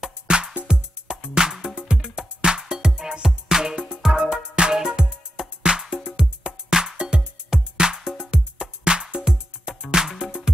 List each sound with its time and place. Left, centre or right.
0.3 s music: right
4.2 s music: right